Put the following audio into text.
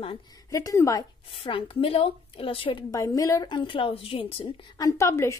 Written by Frank Miller, illustrated by Miller and Klaus Janson, and published